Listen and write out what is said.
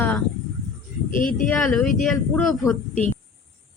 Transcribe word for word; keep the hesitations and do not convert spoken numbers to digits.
এই দেয়াল ওই দেয়াল পুরো ভর্তি।